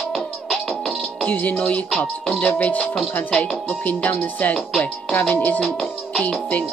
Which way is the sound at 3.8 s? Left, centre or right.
Left.